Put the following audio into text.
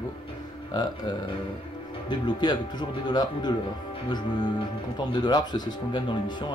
À débloquer avec toujours des dollars ou de l'or. Moi je me contente des dollars parce que c'est ce qu'on gagne dans l'émission.